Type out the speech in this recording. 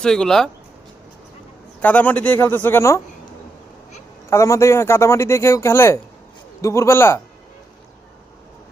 এগুলা কাদামাটি দিয়ে খেলতেছো কেন? কাদামাটি দিয়ে কেউ খেলে দুপুরবেলা?